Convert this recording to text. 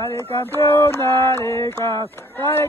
Dale campeón, dale campeón, dale.